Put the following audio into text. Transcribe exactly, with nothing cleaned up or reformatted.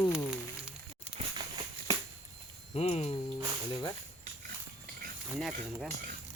Hmm, ano ba? Ini aku kan.